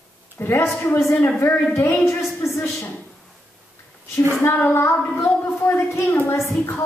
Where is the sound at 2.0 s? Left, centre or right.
Left.